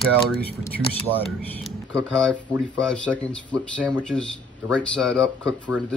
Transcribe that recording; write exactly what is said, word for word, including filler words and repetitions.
Calories for two sliders. Cook high for forty-five seconds, flip sandwiches the right side up, cook for an additional